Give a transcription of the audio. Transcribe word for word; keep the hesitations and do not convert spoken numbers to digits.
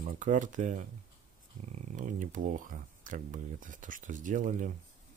Карты. Ну, неплохо. Как бы это то, что сделали.